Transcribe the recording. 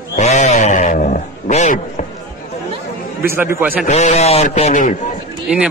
हाँ, गुड। बिसरा भी क्वेश्चन। 13 और 24। इन्हें।